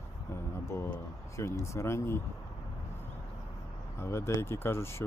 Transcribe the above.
Або Хьонікс ранній. Але деякі кажуть, що